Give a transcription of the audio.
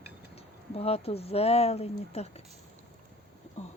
Багато зелені так. О.